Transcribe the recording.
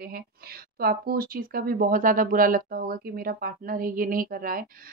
हैं, तो आपको उस चीज़ का भी बहुत ज़्यादा बुरा लगता होगा कि मेरा पार्टनर है ये नहीं कर रहा है।